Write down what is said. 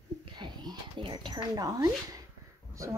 Okay, they are turned on. So